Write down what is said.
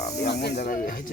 এমন জায়গায়।